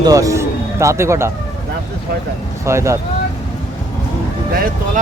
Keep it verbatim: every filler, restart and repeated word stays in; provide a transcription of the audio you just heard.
দশ। দাঁতে কটা? দাঁতে ছয়টা। ছয় দাঁত। গায়ের তলা।